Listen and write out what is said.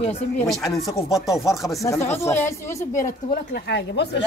مش هننساكم في بطه وفرخه، بس خليكم في صف. مسعود وياسر يوسف بيرتبوا لك لحاجة. بص.